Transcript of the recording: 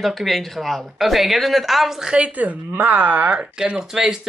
Dat ik er weer eentje ga halen. Oké, ik heb dus net avond gegeten, maar ik heb nog twee